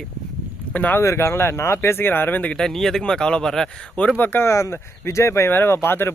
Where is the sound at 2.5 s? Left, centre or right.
Centre.